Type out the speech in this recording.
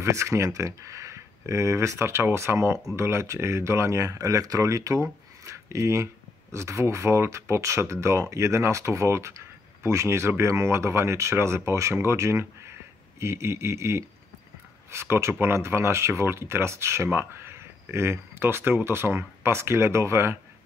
Wyschnięty. Wystarczało samo dolanie elektrolitu i z 2 V podszedł do 11 V. Później zrobiłem mu ładowanie 3 razy po 8 godzin i wskoczył ponad 12 V i teraz trzyma. To z tyłu to są paski LEDowe.